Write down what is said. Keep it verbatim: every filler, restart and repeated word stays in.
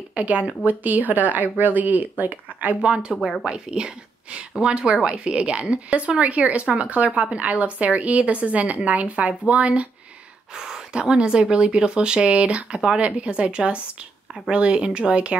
Again, with the Huda, I really, like, I want to wear Wifey. I want to wear Wifey again. This one right here is from ColourPop and I Love Sarah E. This is in nine five one. That one is a really beautiful shade. I bought it because I just, I really enjoy carrying.